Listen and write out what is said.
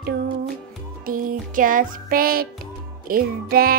To teacher's pet is.